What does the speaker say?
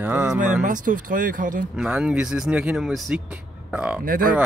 Das ist meine Masthof-Treuekarte. Mann, wieso ist denn hier keine Musik? Ja. Ne, da.